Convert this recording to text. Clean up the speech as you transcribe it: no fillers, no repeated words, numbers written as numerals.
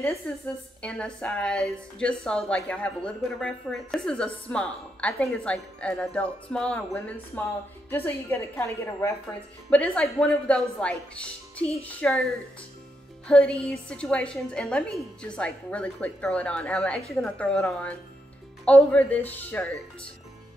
This is this in a size, just so like y'all have a little bit of reference. This is a small. I think it's like an adult small or women's small, just so you get a kind of get a reference. But it's like one of those like t-shirt hoodie situations. And let me just like really quick throw it on. I'm actually gonna throw it on over this shirt.